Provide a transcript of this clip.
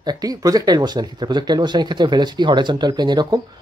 একটি প্রজেক্টাইল মোশনের ক্ষেত্রে। প্রজেক্টাইল মোশনের ক্ষেত্রে velocity horizontal plane এরকম।